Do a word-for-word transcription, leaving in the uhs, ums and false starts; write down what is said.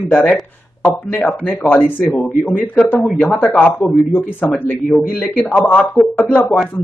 Direct अपने अपने college से होगी। उम्मीद करता हूं यहां तक आपको वीडियो की समझ लगी होगी, लेकिन अब आपको अगला पॉइंट।